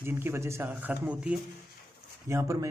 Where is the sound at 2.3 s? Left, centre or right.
Right.